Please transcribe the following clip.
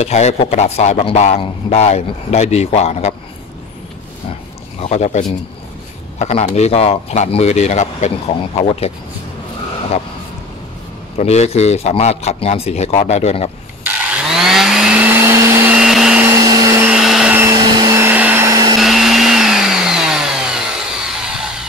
ใช้พวกกระดาษทรายบางๆได้ดีกว่านะครับ เราก็จะเป็น ถ้าขนาดนี้ก็ถนัดมือดีนะครับเป็นของ PowerTech นะครับ ตัวนี้ก็คือสามารถขัดงานสีไฮกอสได้ด้วยนะครับ